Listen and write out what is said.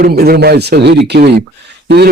ഇതുമായി സഹകരിക്കുകയും ഇതിൽ.